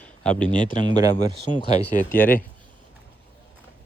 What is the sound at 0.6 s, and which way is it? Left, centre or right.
Speech, centre.